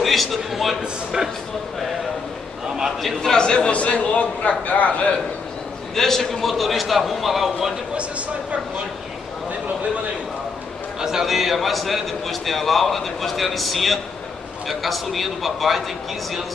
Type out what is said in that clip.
Motorista do ônibus. Tinha que trazer vocês logo pra cá, né? Deixa que o motorista arruma lá o ônibus, depois você sai pra ônibus, não tem problema nenhum. Mas ali é a mais velha, depois tem a Laura, depois tem a Licinha, que é a caçulinha do papai, tem 15 anos.